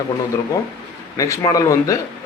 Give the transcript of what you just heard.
கொண்டு வந்திருக்கோம். Next model வந்து.